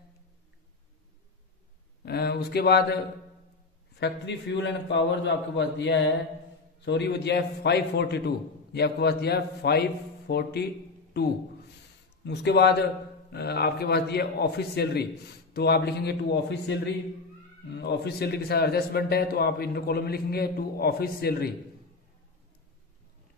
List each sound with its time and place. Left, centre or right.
2.0 s a man's voice: left
4.0 s a man's voice: left
12.3 s a man's voice: left